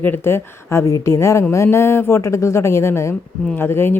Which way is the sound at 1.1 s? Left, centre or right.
Left.